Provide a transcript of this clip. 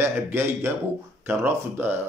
لاعب جاي جابه كان رافض.